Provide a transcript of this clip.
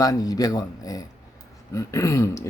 200원. 예.